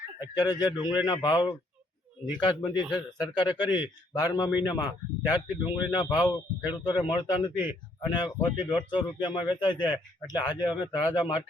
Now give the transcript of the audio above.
અત્યારે જે ડુંગળીના ભાવ નિકાસબંધી સરકારે કરી 12મા મહિનામાં, ત્યારથી ડુંગળીના ભાવ ખેડૂતોને મળતા નથી અને 100થી 150 રૂપિયામાં વેચાય છે. એટલે આજે અમે તળાજા માર્કેટ.